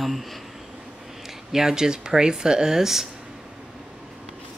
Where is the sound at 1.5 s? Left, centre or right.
Centre.